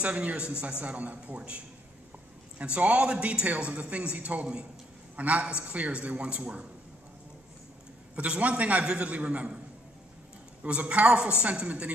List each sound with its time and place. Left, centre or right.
0.0 s a man's voice: right
2.6 s a man's voice: right
8.2 s a man's voice: right
10.6 s a man's voice: right